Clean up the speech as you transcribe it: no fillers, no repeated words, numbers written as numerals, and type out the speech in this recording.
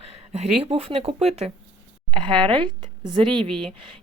Гріх був не купити. Геральт з Рівії.